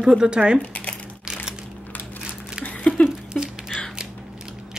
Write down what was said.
Put the time.